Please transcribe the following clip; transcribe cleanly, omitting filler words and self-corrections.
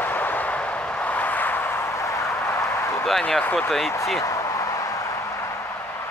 Туда неохота идти.